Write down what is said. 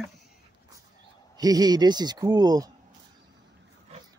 Hee, this is cool.